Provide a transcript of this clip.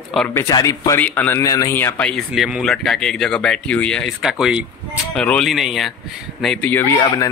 और बेचारी परी अनन्या नहीं आ पाई, इसलिए मुंह लटका के एक जगह बैठी हुई है। इसका कोई रोल ही नहीं है, नहीं तो ये भी अब।